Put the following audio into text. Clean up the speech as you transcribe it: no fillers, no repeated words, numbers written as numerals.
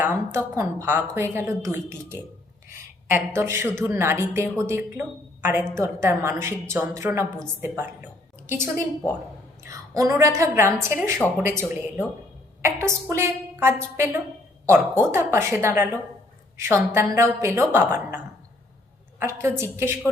গ্রাম তখন ভাগ হয়ে গেল দুই দিকে। একদল শুধু নারী দেহ দেখল, আর একদল তার মানসিক যন্ত্রণা বুঝতে পারল। কিছুদিন পর অনুরাধা গ্রাম ছেড়ে শহরে চলে এলো। একটা স্কুলে কাজ পেল। অর্কও তার পাশে দাঁড়ালো। সন্তানরাও পেল বাবার নাম। আর কেউ জিজ্ঞেস।